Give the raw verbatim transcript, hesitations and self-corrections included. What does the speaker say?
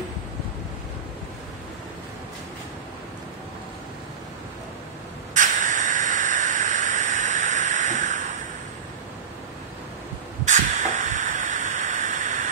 (no speech)